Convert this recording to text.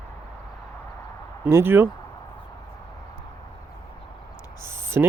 Ne diyor? Snake.